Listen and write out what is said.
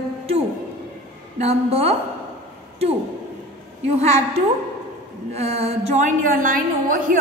2. Number 2. You have to join your line over here.